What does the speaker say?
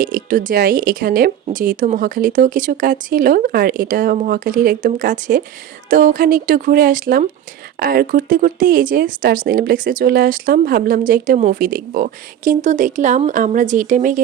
একটু যাই এখানে, যেহেতু মহাখালীতেও কিছু কাজ ছিল আর এটা মহাখালীর একদম কাছে, তো ওখানে একটু ঘুরে আসলাম। আর ঘুরতে ঘুরতে এই যে স্টার সিনেপ্লেক্সে চলে আসলাম। ভাবলাম যে একটা মুভি দেখব, কিন্তু দেখলাম আমরা যেই টাইমে